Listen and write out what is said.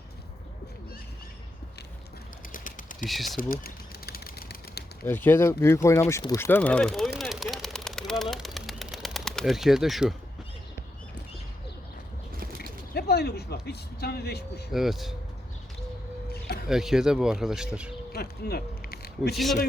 Dişisi bu. Erkeğe de büyük oynamış bu kuş değil mi abi? Evet, oyun erkeği. Yuvalı. Erkeğe de şu. Hep aynı kuş bak. Hiç bir tane değişik kuş. Evet. Erkeğe de bu arkadaşlar. Heh, bunlar. Bu ikisi. Kıçında da.